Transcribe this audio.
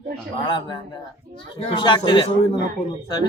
ಬಹಳ ಖುಷಿ ಆಗ್ತಿದೆ. ಸವಿ.